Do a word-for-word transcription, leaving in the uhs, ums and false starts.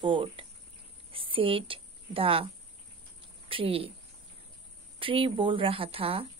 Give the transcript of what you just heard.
Boat, said the tree. Tree बोल रहा था।